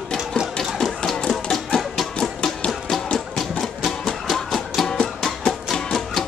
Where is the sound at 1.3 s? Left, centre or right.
Centre.